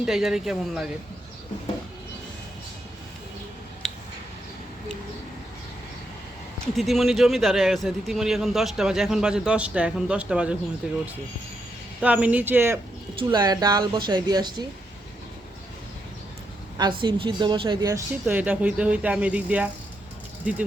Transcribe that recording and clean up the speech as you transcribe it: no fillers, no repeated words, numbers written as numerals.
জানি কেমন লাগে। দিদিমণি জমিদার হয়ে গেছে। দিদিমণি এখন 10টা বাজে, এখন বাজে 10টা, এখন 10টা বাজে ঘুম থেকে উঠছি। তো আমি নিচে চুলায় ডাল বসাই দিয়ে আসছি আর সিম সিদ্ধ বসাই দিয়ে আসছি। তো এটা হইতে হইতে আমি এদিক দিয়া দিদি।